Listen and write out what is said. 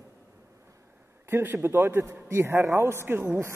Kirche bedeutet die Herausgerufenen.